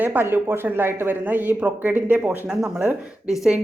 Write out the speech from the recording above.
പല്ലു പോർഷനിലായിട്ട് വരുന്ന ഈ ബ്രൊക്കേഡിന്റെ പോർഷനും നമ്മൾ ഡിസൈൻ.